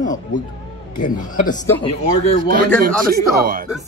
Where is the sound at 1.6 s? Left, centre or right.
Centre.